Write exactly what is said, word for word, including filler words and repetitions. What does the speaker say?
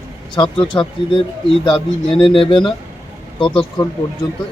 ছাত্রছাত্রীদের এই দাবি মেনে নেবে না, ততক্ষণ পর্যন্ত।